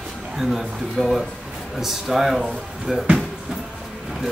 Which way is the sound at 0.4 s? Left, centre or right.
Centre.